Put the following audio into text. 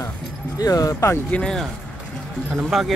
你个120斤的啊，啊200斤。